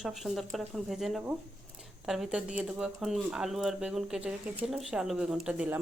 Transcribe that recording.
সব সুন্দর করে এখন ভেজে নেব। তার ভিতর দিয়ে দেবো এখন আলু আর বেগুন কেটে রেখেছিলাম, সে আলু বেগুনটা দিলাম।